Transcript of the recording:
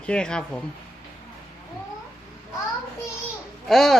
เคครับผม เออ